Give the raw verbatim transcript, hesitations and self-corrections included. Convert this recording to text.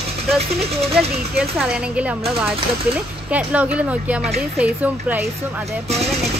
ഡ്രസ്സിന് കൂടുതൽ ഡീറ്റെയിൽസ് അറിയണമെങ്കിൽ നമ്മൾ വാട്സപ്പിൽ കാറ്റലോഗിൽ നോക്കിയാൽ മതി. സൈസും പ്രൈസും അതേപോലെ.